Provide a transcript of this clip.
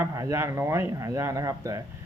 หายากน้อยหายากนะครับ แต่